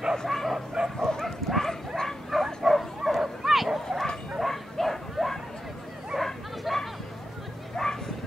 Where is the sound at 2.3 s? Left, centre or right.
Centre.